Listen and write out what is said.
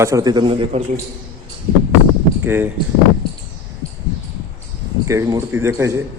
પાછળથી તમને દેખાડશું કે કેવી મૂર્તિ દેખાય છે.